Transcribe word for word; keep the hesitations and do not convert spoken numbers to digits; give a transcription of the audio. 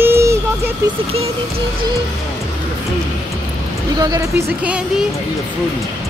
You gonna get a piece of candy, Gigi? You gonna get a piece of candy? I eat a fruity.